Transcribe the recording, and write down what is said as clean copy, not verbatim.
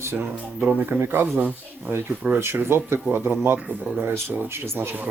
Дрони камікадзе, які управляють через оптику, а дрон матка управляється через наші.